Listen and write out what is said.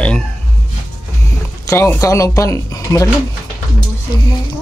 Kaon kaon og pan Marilyn. Busog na ko.